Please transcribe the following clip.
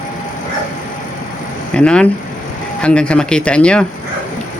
Ganon. Hanggang sa makita nyo.